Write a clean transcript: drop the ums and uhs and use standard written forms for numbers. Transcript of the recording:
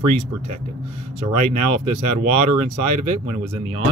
Freeze protected. So right now, if this had water inside of it when it was in the on